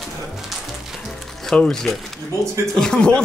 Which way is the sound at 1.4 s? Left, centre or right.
Centre.